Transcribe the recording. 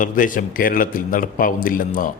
നിർദ്ദേശം കേരളത്തിൽ നടപ്പാവുന്നില്ലെന്ന്.